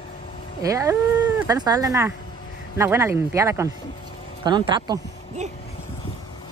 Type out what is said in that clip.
Apenas para darle una buena limpiada con un trapo.